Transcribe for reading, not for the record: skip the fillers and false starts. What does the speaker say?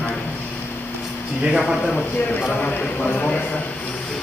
Si llega a faltar, bueno, se prepara más, pero para no gastar.